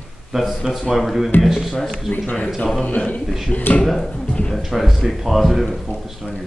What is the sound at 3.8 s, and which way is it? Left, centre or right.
Speech, centre.